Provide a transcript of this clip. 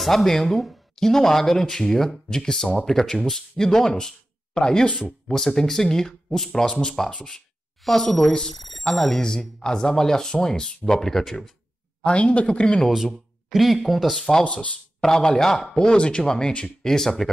Sabendo que não há garantia de que são aplicativos idôneos. Para isso, você tem que seguir os próximos passos. Passo 2. Analise as avaliações do aplicativo. Ainda que o criminoso crie contas falsas para avaliar positivamente esse aplicativo,